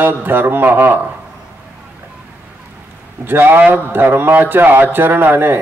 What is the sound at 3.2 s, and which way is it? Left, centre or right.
Mantra, right.